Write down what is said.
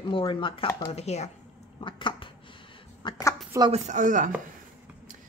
More in my cup over here. My cup floweth over.